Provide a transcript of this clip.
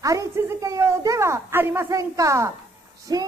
あり続けようではありませんか。新